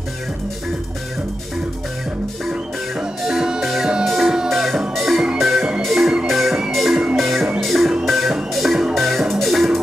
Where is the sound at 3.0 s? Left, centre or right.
Centre.